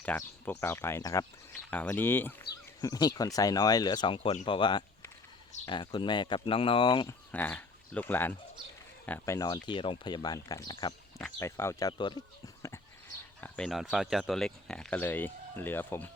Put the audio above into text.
จากพวกเราไปนะครับ วันนี้ มีคนใส่น้อยเหลือ2คนเพราะว่า คุณแม่กับน้องๆลูกหลาน ไปนอนที่โรงพยาบาลกันนะครับไปเฝ้าเจ้าตัวเล็ก ไปนอนเฝ้าเจ้าตัวเล็กก็เลยเหลือผม